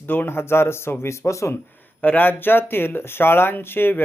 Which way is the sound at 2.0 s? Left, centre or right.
Left.